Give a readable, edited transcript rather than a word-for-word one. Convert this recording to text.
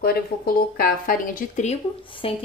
Agora eu vou colocar a farinha de trigo,